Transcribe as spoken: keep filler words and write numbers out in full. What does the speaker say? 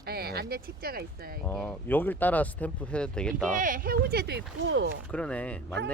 네, 안내 책자가 있어요. 이게. 어, 여길 따라 스탬프 해도 되겠다. 이게 해우재도 있고. 그러네. 맞네.